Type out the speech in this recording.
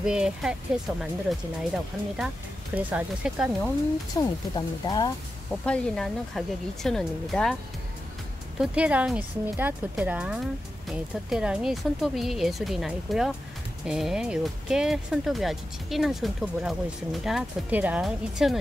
재배해서 만들어진 아이라고 합니다. 그래서 아주 색감이 엄청 이쁘답니다. 오팔리나는 가격이 2,000원입니다. 도테랑 있습니다. 도테랑. 예, 도테랑이 손톱이 예술인 아이고요. 예, 이렇게 손톱이 아주 진한 손톱을 하고 있습니다. 도테랑 2,000원.